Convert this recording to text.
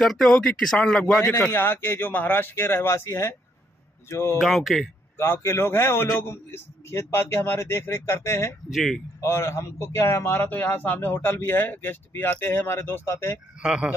करते हो कि किसान लगवा के? नहीं, यहाँ के जो महाराष्ट्र के रहवासी हैं, जो गांव के लोग हैं, वो लोग इस खेत पात के हमारे देख रेख करते हैं। जी। और हमको क्या है, हमारा तो यहाँ सामने होटल भी है, गेस्ट भी आते हैं, हमारे दोस्त आते हैं। हाँ।